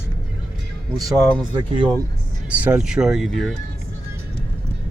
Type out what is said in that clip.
Bu sağımızdaki yol Selçuk'a gidiyor.